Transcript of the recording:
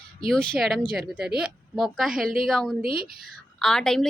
Use చేయడం జరుగుతుంది. మొక్క హెల్తీగా ఉంది ఆ టైంలో.